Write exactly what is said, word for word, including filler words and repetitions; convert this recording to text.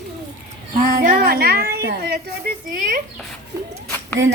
হ্যাঁ। দেখো না, করে তো দিছি। এই।